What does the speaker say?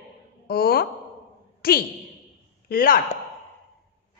O T, lot.